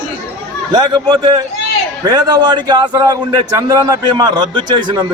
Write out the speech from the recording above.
లేకపోతే పేదవాడికి ఆసరాగుండే చంద్రన్న బీమా రద్దు చేసినందుకు.